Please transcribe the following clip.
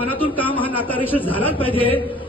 मनातून काम हा नातारेष झालाच पाहिजे.